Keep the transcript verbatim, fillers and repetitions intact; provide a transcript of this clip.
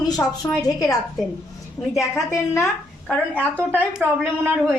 উনি সবসময় ঢেকে রাখতেন, উনি দেখাতেন না, কারণ এতটাই প্রবলেম ওনার হয়ে।